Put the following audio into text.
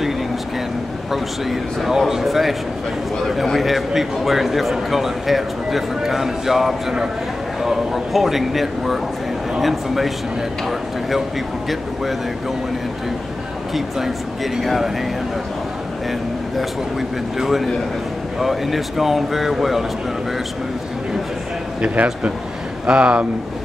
Proceedings can proceed in an orderly fashion. And we have people wearing different colored hats with different kind of jobs and a reporting network and an information network to help people get to where they're going and to keep things from getting out of hand. And that's what we've been doing, and it's gone very well. It's been a very smooth convention. It has been.